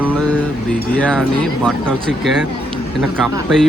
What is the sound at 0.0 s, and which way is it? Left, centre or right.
Speech, centre.